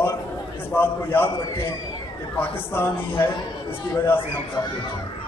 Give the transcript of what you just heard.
और इस बात को याद रखें कि पाकिस्तान ही है, इसकी वजह से हम सब कुछ हैं।